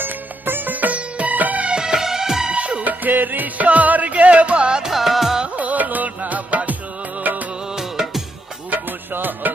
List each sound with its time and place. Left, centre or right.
0.0 s music: right
1.6 s music: centre
2.6 s music: right
3.0 s music: right
4.8 s music: centre
5.5 s music: right
7.8 s music: centre
8.7 s music: right